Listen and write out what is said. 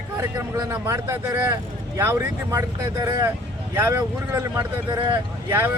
ಕಾರ್ಯಕ್ರಮಗಳನ್ನು ಮಾಡ್ತಾ ಇದ್ದಾರೆ, ಯಾವ ರೀತಿ ಮಾಡ್ತಾ ಇದ್ದಾರೆ, ಯಾವ್ಯಾವ ಊರುಗಳಲ್ಲಿ ಮಾಡ್ತಾ ಇದ್ದಾರೆ, ಯಾವ.